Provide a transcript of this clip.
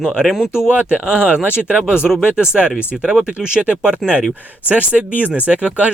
Ремонтувати, ага, значить, треба зробити сервісів, треба підключити партнерів. Це ж все бізнес, як ви кажете.